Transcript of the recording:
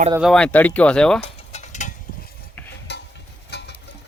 મારે તો અહીં તડક્યો છે હો.